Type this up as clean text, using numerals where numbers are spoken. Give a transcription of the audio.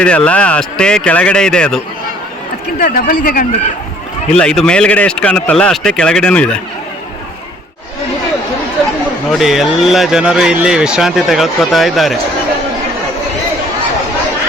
ಇದೆ ಅಲ್ಲ, ಅಷ್ಟೇ ಕೆಳಗಡೆ ಇದೆ ಅದು. ಅದಕ್ಕಿಂತ ಡಬಲ್ ಇದೆ ಕಾಣ್ಬೇಕು. ಇಲ್ಲ, ಇದು ಮೇಲ್ಗಡೆ ಎಷ್ಟು ಕಾಣುತ್ತಲ್ಲ, ಅಷ್ಟೇ ಕೆಳಗಡೆನೂ ಇದೆ. ನೋಡಿ, ಎಲ್ಲ ಜನರು ಇಲ್ಲಿ ವಿಶ್ರಾಂತಿ ತೆಗೆದುಕೊತಾ ಇದ್ದಾರೆ.